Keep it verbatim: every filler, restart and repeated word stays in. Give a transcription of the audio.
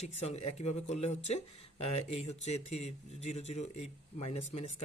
ঠিক সঙ্গে একইভাবে করলে হচ্ছে এই হচ্ছে three zero zero, এই মাইনাস মাইনাস।